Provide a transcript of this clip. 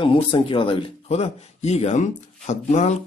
ಮೂರು ಸಂಖ್ಯೆಗಳದಾವ ಇಲ್ಲಿ, ಹೌದಾ? ಈಗ 14.